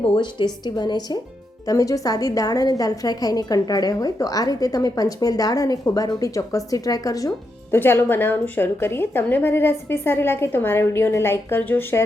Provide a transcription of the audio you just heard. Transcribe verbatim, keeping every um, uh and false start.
બહુ જ ટેસ્ટી બને છે. તમે જો સાદી દાળ અને દાલ ફ્રાય ખાઈને કંટાળ્યા હોય તો આ રીતે તમે પંચમેલ દાળ અને ખોબા રોટી ચોક્કસથી ટ્રાય કરજો. તો ચાલો બનાવવાનું શરૂ કરીએ. તમને મારી રેસીપી સારી લાગે તો મારા વિડીયોને લાઇક કરજો, શેર.